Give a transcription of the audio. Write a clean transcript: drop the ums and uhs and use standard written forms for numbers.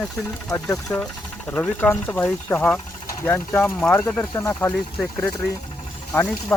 अध्यक्ष रविकांतभाई शहा यांच्या मार्गदर्शनाखाली सेक्रेटरी अनिशभाई.